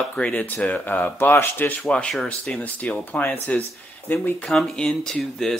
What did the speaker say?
Upgraded to Bosch dishwasher, stainless steel appliances. Then we come into this.